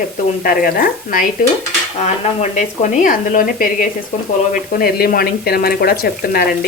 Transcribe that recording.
చెప్తూ ఉంటారు కదా. నైట్ అన్నం వండేసుకొని అందులోనే పెరిగేసేసుకొని పొలవ పెట్టుకొని ఎర్లీ మార్నింగ్ తినమని కూడా చెప్తున్నారండి.